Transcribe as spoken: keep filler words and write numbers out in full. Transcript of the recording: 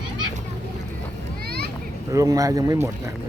ลงมายังไม่หมดนะ